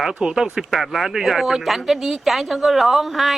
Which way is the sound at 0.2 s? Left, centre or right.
Centre.